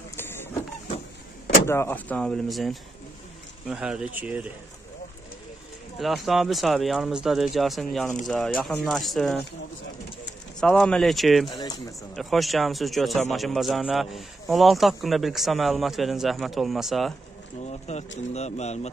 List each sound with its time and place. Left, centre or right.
0.1 s vehicle: centre
1.7 s a man's voice: centre
5.9 s a man's voice: centre
10.6 s a man's voice: centre
11.4 s speech: centre
12.2 s a man's voice: centre
17.6 s speech: left